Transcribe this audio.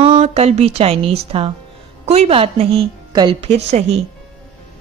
हाँ, कल भी चाइनीज़ था, कोई बात नहीं, कल फिर सही।